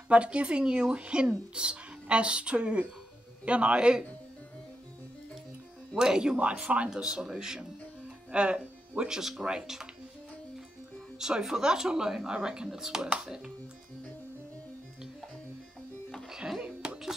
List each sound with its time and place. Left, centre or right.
0.1 s speech: right
5.9 s speech: centre
11.1 s speech: centre
16.3 s a sound: centre